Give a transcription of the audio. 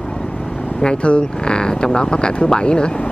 Ngày thường, trong đó có cả thứ bảy nữa.